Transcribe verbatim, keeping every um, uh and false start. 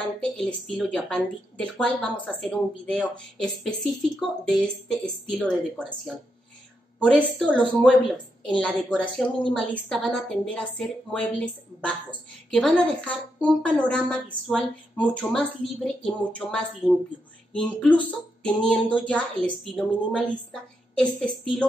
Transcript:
El estilo Japandi, del cual vamos a hacer un video específico de este estilo de decoración. Por esto, los muebles en la decoración minimalista van a tender a ser muebles bajos, que van a dejar un panorama visual mucho más libre y mucho más limpio, incluso teniendo ya el estilo minimalista, este estilo.